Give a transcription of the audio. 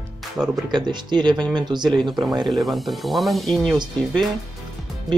La rubrica de știri, evenimentul zilei nu prea mai e relevant pentru oameni, E-News TV,